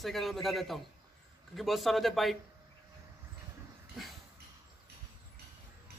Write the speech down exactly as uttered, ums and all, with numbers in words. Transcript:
करना बता देता हूँ, क्योंकि बहुत सारे होते पाइप।